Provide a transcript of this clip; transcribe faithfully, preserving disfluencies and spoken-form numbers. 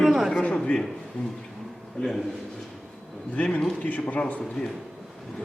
Хорошо, две минутки. Две минутки еще, пожалуйста, две.